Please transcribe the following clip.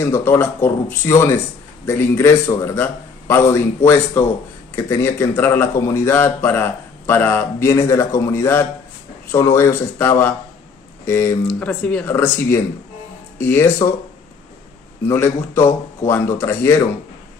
Todas las corrupciones del ingreso, ¿verdad? Pago de impuestos que tenía que entrar a la comunidad para bienes de la comunidad, solo ellos estaban recibiendo. Y eso no le gustó cuando trajeron.